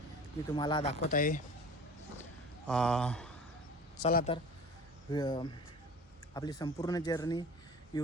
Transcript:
मी तुम्हाला दाखवत आहे. चला तर आपली संपूर्ण जर्नी.